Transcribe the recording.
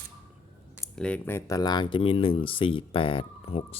เลขในตารางจะมี 1 4 8 6